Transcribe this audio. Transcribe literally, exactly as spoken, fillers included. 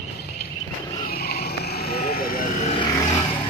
मेरे बाजार।